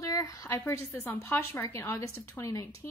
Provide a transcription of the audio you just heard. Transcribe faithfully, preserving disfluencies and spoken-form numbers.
I purchased this on Poshmark in August of twenty nineteen.